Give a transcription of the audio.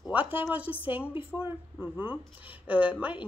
What I was just saying before? My